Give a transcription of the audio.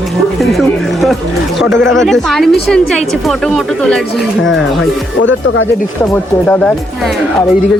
কিন্তু ফটোগ্রাফারদের পারমিশন চাইছে ফটো মটো তোলার জন্য। হ্যাঁ ভাই, ওদের তো কাজে ডিস্টার্ব হচ্ছে, এটা দেখ। আর এইদিকে।